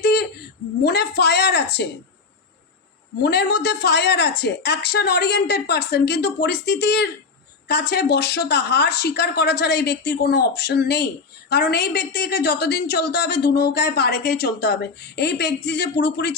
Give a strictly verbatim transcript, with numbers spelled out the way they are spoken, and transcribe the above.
মনে ফায়ার আছে, মনের মধ্যে ফায়ার আছে, action oriented person, কিন্তু পরিস্থিতির কাছে বশ্যতা, হার স্বীকার করা ছাড়া এই ব্যক্তির কোনো অপশন নেই। কারণ এই ব্যক্তিকে যতদিন চলতে হবে দু নৌকায় পা রেখেই চলতে হবে। এই ব্যক্তি যে পুরোপুরি।